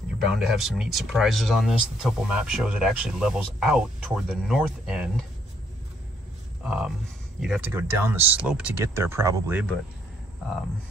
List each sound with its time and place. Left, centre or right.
0.3 s speech: centre
6.6 s speech: centre